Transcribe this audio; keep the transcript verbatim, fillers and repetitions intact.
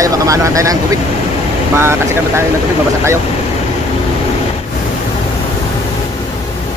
Baka maanohan tayo ng tubig. Mataksikan ba tayo ng tubig, mabasa tayo.